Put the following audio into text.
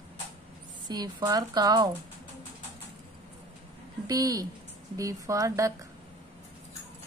C for cow. D, D for duck.